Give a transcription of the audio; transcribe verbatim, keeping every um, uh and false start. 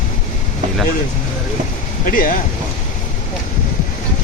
இல்ல. அடியா.